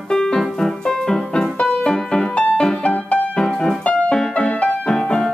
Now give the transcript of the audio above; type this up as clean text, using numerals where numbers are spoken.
(no speech)